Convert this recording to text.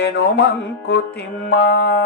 Mankutimma.